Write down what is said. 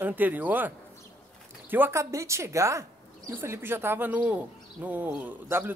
Anterior, que eu acabei de chegar e o Felipe já estava no